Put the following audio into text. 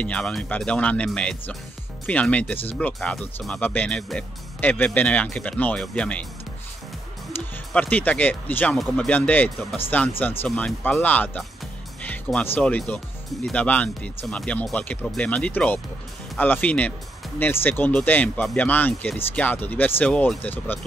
Segnava, mi pare, da un anno e mezzo. Finalmente si è sbloccato, insomma, va bene e va bene anche per noi, ovviamente. Partita che, diciamo, come abbiamo detto, abbastanza, insomma, impallata, come al solito lì davanti, insomma, abbiamo qualche problema di troppo. Alla fine, nel secondo tempo, abbiamo anche rischiato diverse volte, soprattutto